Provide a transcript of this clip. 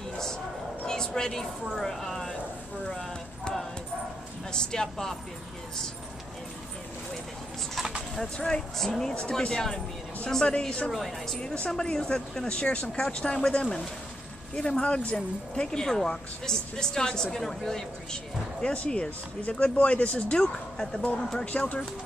He's ready for a step up in the way that he's treated. That's right. He needs to be Come on down and meet him. He's a really nice boy. Somebody who's going to share some couch time with him and give him hugs and take him for walks. This dog's going to really appreciate it. Yes, he is. He's a good boy. This is Duke at the Baldwin Park Shelter.